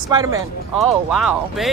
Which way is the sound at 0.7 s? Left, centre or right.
Centre.